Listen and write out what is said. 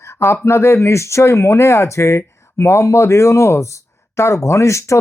আপনাদের নিশ্চয়ই মনে আছে, মোহাম্মদ ইউনূস তার ঘনিষ্ঠ